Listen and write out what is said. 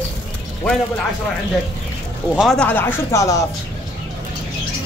وين أبو العشرة عندك؟ وهذا على 10,000.